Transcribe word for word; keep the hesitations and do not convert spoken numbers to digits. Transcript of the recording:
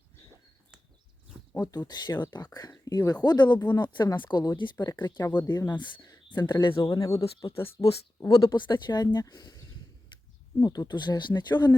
Отут ще отак. І виходило б воно. Це в нас колодязь, перекриття води, в нас централізоване водопостачання. Ну, тут уже ж нічого не.